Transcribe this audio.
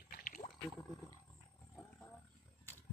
Tuh, tuh, tuh, tuh.